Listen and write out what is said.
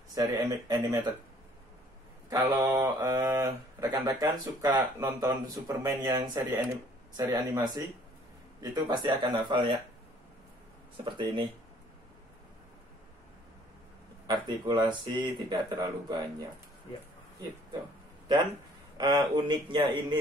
Seri animated. Kalau rekan-rekan suka nonton Superman yang seri animasi, itu pasti akan hafal ya. Seperti ini. Artikulasi tidak terlalu banyak. Ya. Gitu. Dan uniknya ini.